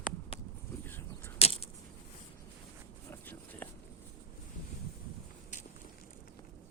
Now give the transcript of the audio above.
Bu güzel oldu. Çantaya.